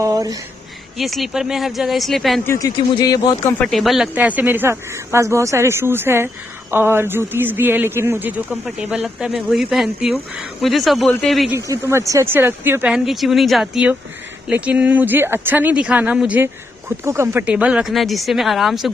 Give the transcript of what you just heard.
और ये स्लीपर मैं हर जगह इसलिए पहनती हूँ क्योंकि मुझे ये बहुत कंफर्टेबल लगता है। ऐसे मेरे साथ पास बहुत सारे शूज़ हैं और जूतीज भी है, लेकिन मुझे जो कंफर्टेबल लगता है मैं वही पहनती हूँ। मुझे सब बोलते भी कि तुम अच्छे अच्छे रखती हो, पहन के क्यों नहीं जाती हो, लेकिन मुझे अच्छा नहीं दिखाना, मुझे खुद को कंफर्टेबल रखना है जिससे मैं आराम से।